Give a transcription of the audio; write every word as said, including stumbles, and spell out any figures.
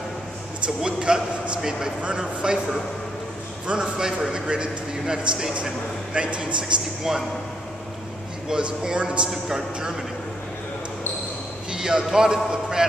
It's a woodcut. It's made by Werner Pfeiffer. Werner Pfeiffer immigrated to the United States in nineteen sixty-one. He was born in Stuttgart, Germany. He uh, taught at the Pratt